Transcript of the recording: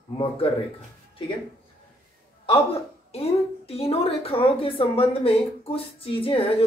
मकर रेखा। ठीक है, अब इन तीनों रेखाओं के संबंध में कुछ चीजें हैं जो